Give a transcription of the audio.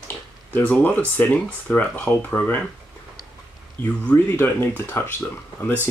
There's a lot of settings throughout the whole program. You really don't need to touch them unless you